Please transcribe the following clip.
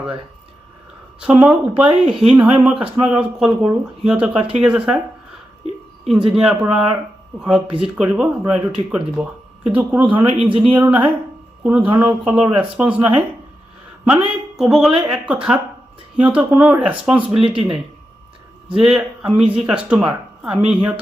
নাযায়। চ' মই উপায়হীন হৈ মই কাষ্টমাৰ কেয়াৰত কল কৰোঁ। সিহঁতে কয়, "ঠিক আছে ছাৰ, ইঞ্জিনিয়াৰ আপোনাৰ ঘৰত ভিজিট কৰিব, আপোনাৰ এইটো ঠিক কৰি দিব।" কিন্তু কোনো ধৰণৰ ইঞ্জিনিয়াৰো নাহে, কোনো ধৰণৰ কলৰ ৰেচপন্স নাহে। মানে ক'ব গ'লে এক কথাত সিহঁতৰ কোনো ৰেচপনচিবিলিটি নাই যে আমি যি কাষ্টমাৰ, আমি সিহঁতক।